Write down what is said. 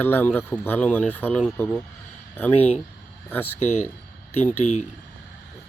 আমরা খুব ভালো মানের ফলন পাবো। আমি আজকে তিনটি।